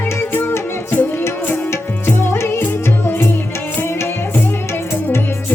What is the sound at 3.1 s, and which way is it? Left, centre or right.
Music, left.